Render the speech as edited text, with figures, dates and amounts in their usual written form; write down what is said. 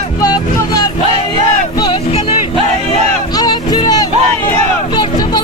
Cox's Bazar, Maheshkhali.